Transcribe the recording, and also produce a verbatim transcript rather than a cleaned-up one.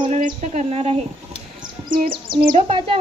भावना व्यक्त करणार आहे. निर निरोपाच्या.